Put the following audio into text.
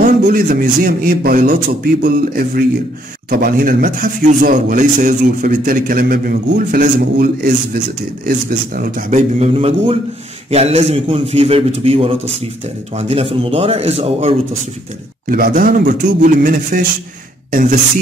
1 بيقول لي the museum إيه by lots of people every year. طبعا هنا المتحف يزار وليس يزور، فبالتالي الكلام مبني مجهول، فلازم أقول is visited. is visited. أنا قلت حبايبي مبني مجهول يعني لازم يكون في verb to be ورا تصريف ثالث، وعندنا في المضارع is أو are والتصريف الثالث. اللي بعدها number 2 بيقول many fish in the sea.